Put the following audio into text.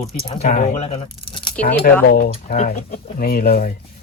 พี่ช้างเทอร์โบก็แล้วกันนะ ช้าง กินดิบเหรอ เทอร์โบใช่ นี่เลย